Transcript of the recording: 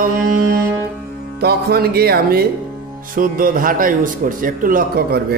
তখন গিয়ে আমি শুদ্ধ ধাটা ইউজ করছি, একটু লক্ষ্য করবেন।